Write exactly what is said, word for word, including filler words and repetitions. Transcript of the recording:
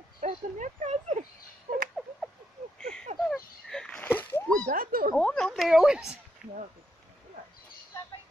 Perto da minha casa. Cuidado! Oh, meu Deus! Não, tem que cuidar.